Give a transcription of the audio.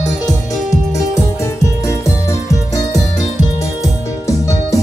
(no speech)